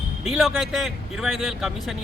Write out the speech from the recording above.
డీలోకి అయితే 25,000 కమిషన్.